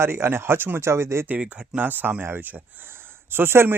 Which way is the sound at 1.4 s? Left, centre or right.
Right.